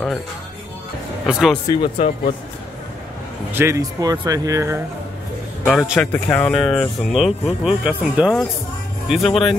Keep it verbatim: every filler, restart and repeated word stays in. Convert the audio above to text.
All right, let's go see what's up with J D Sports right here. Gotta check the counters and look, look, look, got some dunks. These are what I